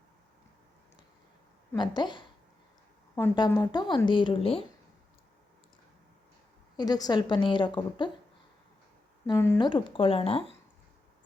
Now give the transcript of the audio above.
ಮತ್ತು ಒಂದು ಟೊಮೊಟೊ, ಒಂದು ಈರುಳ್ಳಿ. ಇದಕ್ಕೆ ಸ್ವಲ್ಪ ನೀರು ಹಾಕೊಬಿಟ್ಟು ನುಣ್ಣಗೆ ರುಬ್ಕೊಳ್ಳೋಣ.